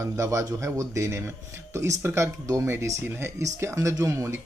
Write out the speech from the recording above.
दवा जो है वो देने में। तो इस प्रकार की दो मेडिसिन है। इसके अंदर जो